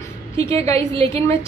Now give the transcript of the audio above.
ठीक है गाइज, लेकिन मैं